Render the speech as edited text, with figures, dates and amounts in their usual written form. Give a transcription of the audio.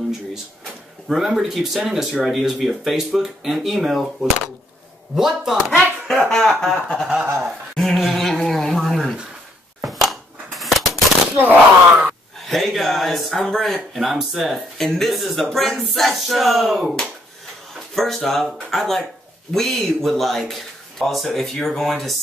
Injuries. Remember to keep sending us your ideas via Facebook and email. What the heck? Hey guys, I'm Brent. And I'm Seth. And this is the Brent and Seth Show! First off, we would like, also, if you're going to